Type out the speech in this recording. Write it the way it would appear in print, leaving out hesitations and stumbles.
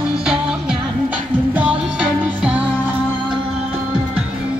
Gió ngàn mừng đón xuân sang.